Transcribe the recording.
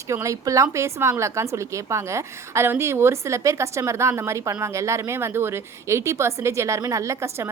வச்சுக்கோங்களேன், இப்படிலாம் பேசுவாங்களாக்கான்னு சொல்லி கேட்பாங்க. அதில் வந்து ஒரு சில பேர் கஸ்டமர் தான் அந்த மாதிரி பண்ணுவாங்க. எல்லாருமே வந்து ஒரு 80% எல்லாருமே நல்ல கஸ்டமர்.